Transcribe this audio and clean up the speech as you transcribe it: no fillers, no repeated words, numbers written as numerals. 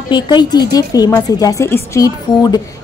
पे कई चीज़ें फेमस है, जैसे स्ट्रीट फूड।